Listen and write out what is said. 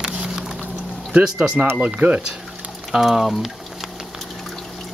This does not look good.